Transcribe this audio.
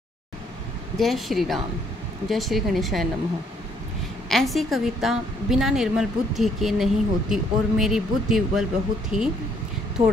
जय श्री राम, जय श्री गणेशाय नमः। ऐसी कविता बिना निर्मल बुद्धि के नहीं होती और मेरी बुद्धि बल बहुत ही थोड़ा।